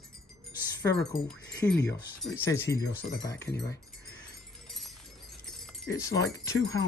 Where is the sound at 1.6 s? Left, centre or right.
Centre.